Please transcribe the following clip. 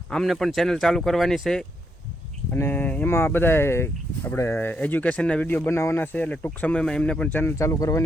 આમને પણ ચેનલ ચાલુ કરવાની છે અને એમાં બધા આપણે એજ્યુકેશનના વિડીયો બનાવવાના છે, એટલે ટૂંક સમયમાં એમને પણ ચેનલ ચાલુ કરવાની.